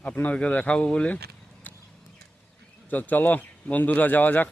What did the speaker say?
আপনাদেরকে দেখাবো বলে। তো চলো বন্ধুরা, যাওয়া যাক।